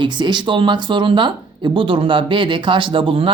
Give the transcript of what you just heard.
Eksi eşit olmak zorunda. Bu durumda B de karşıda bulunan